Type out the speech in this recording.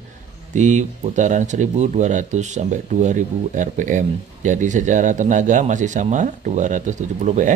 di putaran 1200 sampai 2000 rpm. Jadi secara tenaga masih sama 270 PS.